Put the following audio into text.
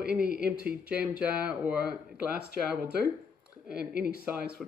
Any empty jam jar or glass jar will do, and any size would